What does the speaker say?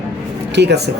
ঠিক আছে।